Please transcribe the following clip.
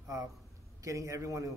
Getting everyone.